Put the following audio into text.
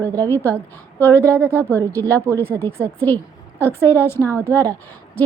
વડોદરા વિભાગ, વડોદરા તથા ભરૂચ જિલ્લા પોલીસ અધિક્ષક શ્રી અક્ષયરાજ નાઓ દ્વારા.